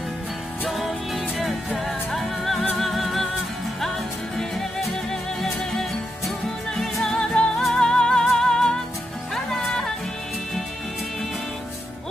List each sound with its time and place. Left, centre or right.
0.7 s music: centre
6.7 s music: centre
7.2 s music: left